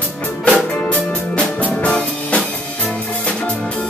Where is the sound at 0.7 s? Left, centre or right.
Left.